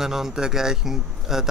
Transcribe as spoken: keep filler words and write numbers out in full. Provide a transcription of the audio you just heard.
Und dergleichen äh,